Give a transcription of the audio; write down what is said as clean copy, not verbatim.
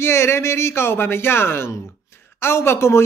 Pierre-Emerick Aubameyang. Auba como.